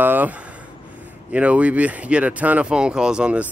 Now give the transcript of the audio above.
You know, we get a ton of phone calls on this